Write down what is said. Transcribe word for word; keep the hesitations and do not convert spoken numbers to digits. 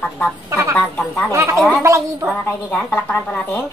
Pagbab, pagbag damdamin. Nakakatindig balahibo. Mga kaibigan, palakpakan po natin.